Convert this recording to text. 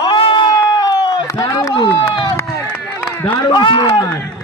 দারুণ দারুণ স্লোয়ার।